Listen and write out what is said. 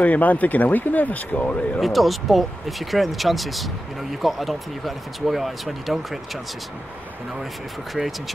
Your mind thinking, are we going to ever score here? It does, but if you're creating the chances, you know, I don't think you've got anything to worry about. It's when you don't create the chances. You know, if we're creating